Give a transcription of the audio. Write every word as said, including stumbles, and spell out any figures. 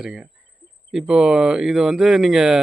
சரிங்க. இப்போது இது வந்து நீங்கள்.